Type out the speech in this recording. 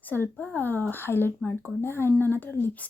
ಸ್ವಲ್ಪ ಹೈಲೈಟ್ ಮಾಡಿಕೊಂಡೆ. ಆ್ಯಂಡ್ ನನ್ನ ಹತ್ರ ಲಿಪ್ಸ್.